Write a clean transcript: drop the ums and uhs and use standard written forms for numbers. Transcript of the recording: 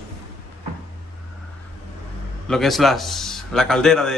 Lo que es la caldera